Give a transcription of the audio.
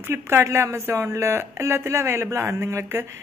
ഫ്ലിപ്കാർട്ടിൽ, ആമസോണിൽ എല്ലാത്തിലും അവൈലബിൾ ആണ്. നിങ്ങൾക്ക്.